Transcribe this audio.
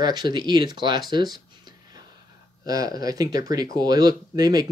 Actually the Edith glasses. I think they're pretty cool. They make